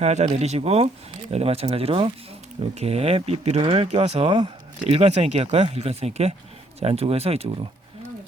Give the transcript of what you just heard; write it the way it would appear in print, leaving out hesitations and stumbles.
살짝 내리시고 얘도 마찬가지로 이렇게 삐삐를 껴서 일관성 있게 할까요? 일관성 있게. 자, 안쪽에서 이쪽으로.